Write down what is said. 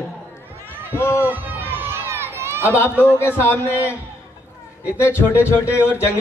तो अब आप लोगों के सामने इतने छोटे छोटे और जंगली।